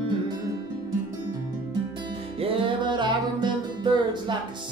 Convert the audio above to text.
Yeah, but I remember birds like a